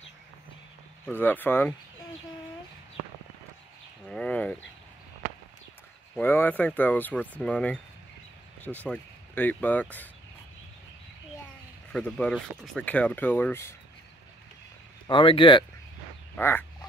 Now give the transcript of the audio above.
Was that fun? Mm-hmm. Alright. Well, I think that was worth the money. Just like $8. Yeah. For the butterflies, the caterpillars. I'ma get. Ah.